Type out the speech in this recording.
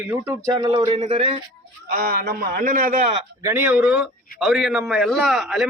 YouTube channel ಅವರು ಏನಿದ್ದಾರೆ, ನಮ್ಮ ಅಣ್ಣನಾದ ಗಣಿಯವರು, ಅವರಿಗೆ ನಮ್ಮ ಎಲ್ಲ ಅಲೆ.